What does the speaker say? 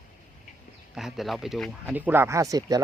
นะครับเดี๋ยวเราไปดู อันนี้กุหลาบ50เดี๋ยว